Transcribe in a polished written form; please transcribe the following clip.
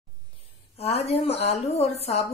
आज हम आलू और साबुत।